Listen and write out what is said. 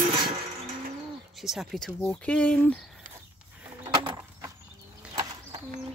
She's happy to walk in.